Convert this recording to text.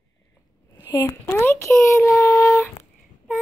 Okay, bye, Kayla.